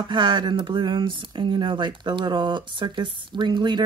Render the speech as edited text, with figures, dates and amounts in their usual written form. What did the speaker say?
Hat and the balloons and, you know, like the little circus ringleader.